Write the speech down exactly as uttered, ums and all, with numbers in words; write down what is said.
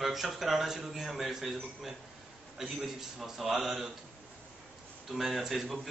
Workshops कराना शुरू किए हैं। मेरे फेसबुक में अजीब अजीब सवाल आ रहे होते, तो मैंने फेसबुक भी।